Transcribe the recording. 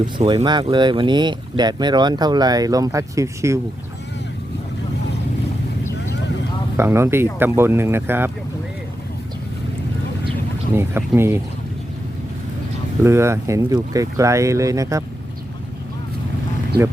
สวยมากเลยวันนี้แดดไม่ร้อนเท่าไหร่ลมพัดชิวๆฝั่งโน้นไปอีกตำบลหนึ่งนะครับ นี่ครับมี เรือเห็นอยู่ไกลๆเลยนะครับ เรือ